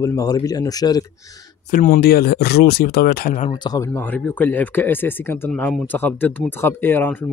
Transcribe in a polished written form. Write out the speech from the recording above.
المغربي، لأنه شارك في المونديال الروسي بطبيعة الحال مع المنتخب المغربي، وكان لعب كاساسي كنظن مع المنتخب ضد منتخب إيران في.